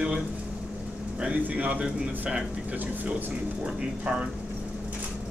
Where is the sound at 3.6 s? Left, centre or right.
Centre.